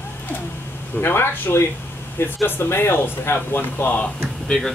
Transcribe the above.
Now actually, it's just the males that have one claw bigger